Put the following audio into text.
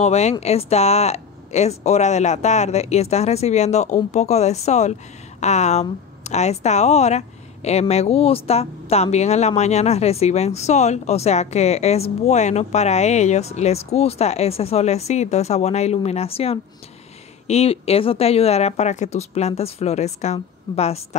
Ven, es hora de la tarde y están recibiendo un poco de sol a esta hora. Me gusta, también en la mañana reciben sol, o sea que es bueno para ellos, les gusta ese solecito, esa buena iluminación, y eso te ayudará para que tus plantas florezcan bastante.